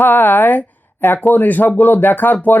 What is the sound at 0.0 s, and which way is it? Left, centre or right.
Speech, left.